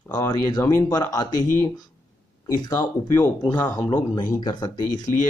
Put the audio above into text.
और ये ज़मीन पर आते ही इसका उपयोग पुनः हम लोग नहीं कर सकते। इसलिए।